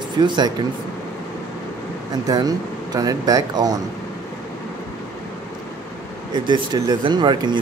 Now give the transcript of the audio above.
Few seconds and then turn it back on. If this still doesn't work in your